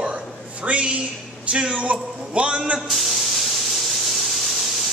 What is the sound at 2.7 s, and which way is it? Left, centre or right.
Speech, centre.